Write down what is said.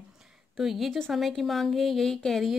तो ये जो समय की मांग है यही कह रही है।